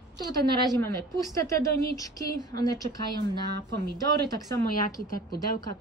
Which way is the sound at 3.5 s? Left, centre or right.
Right.